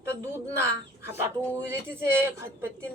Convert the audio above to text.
তা দুধ না হাঁপাটু যেতেছে, খাইতে পারতি।